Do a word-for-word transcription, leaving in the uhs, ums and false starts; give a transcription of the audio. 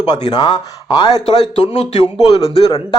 பார்த்தீங்கன்னா ஆயிரத்தி தொள்ளாயிரத்தி தொண்ணூற்றி ஒம்போதுலேருந்து ரெண்டாயிரத்தி.